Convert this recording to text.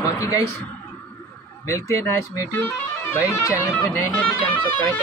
बाकी गाइस मिलते हैं, nice meet you भाई। चैनल पे नए हैं तो चैनल सब्सक्राइब।